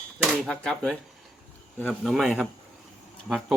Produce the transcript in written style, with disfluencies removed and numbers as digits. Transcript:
จะมีผักกับด้วยนะครับ หน่อไม้ครับ ผักต้ม